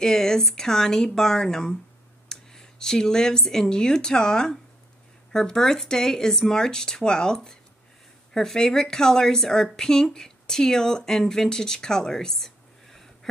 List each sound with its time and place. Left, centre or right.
0.0 s speech: centre